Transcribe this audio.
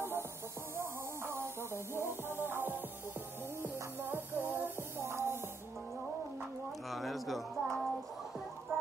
All right, let's go.